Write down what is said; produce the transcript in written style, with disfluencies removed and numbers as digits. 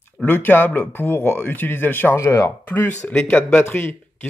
Le câble pour utiliser le chargeur, plus les 4 batteries qui